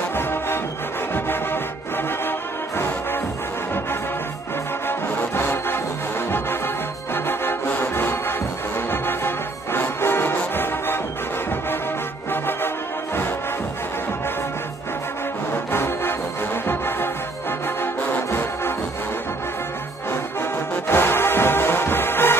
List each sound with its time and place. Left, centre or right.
0.1 s music: left
4.8 s music: left
7.2 s music: left
12.3 s music: left
15.5 s music: left
20.1 s music: left